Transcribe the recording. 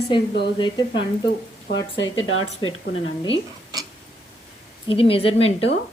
Size blouse అయితే front parts అయితే dots పెట్టుకున్నానండి. ఇది మెజర్మెంట్.